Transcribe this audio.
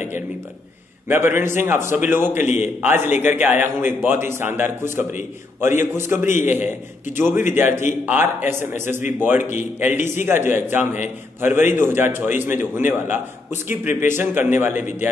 Academy पर। मैं प्रवीण सिंह आप सभी लोगों के लिए आज लेकर के आया हूं एक बहुत ही शानदार खुशखबरी। और ये खुशखबरी ये है कि जो भी विद्यार्थी RSMSSB board की LDC का जो एग्जाम है फरवरी 2024 में जो होने वाला, उसकी प्रिपरेशन करने वाले।